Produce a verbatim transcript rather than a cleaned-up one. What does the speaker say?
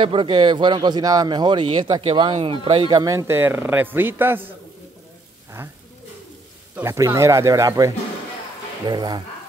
Porque fueron cocinadas mejor y estas que van prácticamente refritas. ¿Ah? Las primeras, de verdad, pues. De verdad.